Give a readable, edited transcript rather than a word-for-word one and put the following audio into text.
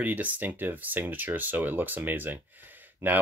Pretty distinctive signature, so it looks amazing. Now,